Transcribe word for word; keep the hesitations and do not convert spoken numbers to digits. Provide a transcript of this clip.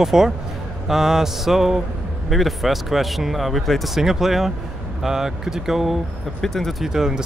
Four. Uh, so maybe the first question, uh, we played the single player. Uh, could you go a bit into detail in the